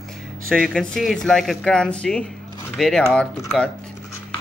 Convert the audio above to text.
So you can see it's like a crunchy, very hard to cut.